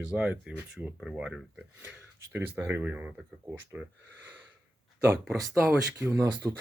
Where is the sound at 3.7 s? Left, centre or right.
Centre.